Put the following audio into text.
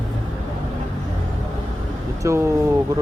이쪽으로.